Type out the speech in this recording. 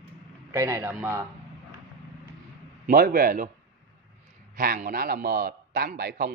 Cây này là mới về luôn. Hàng của nó là M870.